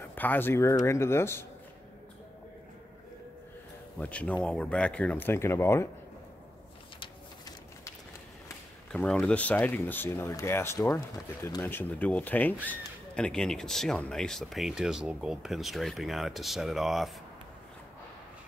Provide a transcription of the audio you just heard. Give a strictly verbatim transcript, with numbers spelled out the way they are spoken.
Posi rear end of this. Let you know while we're back here and I'm thinking about it. Come around to this side, you're gonna see another gas door. Like I did mention, the dual tanks. And again, you can see how nice the paint is, a little gold pinstriping on it to set it off.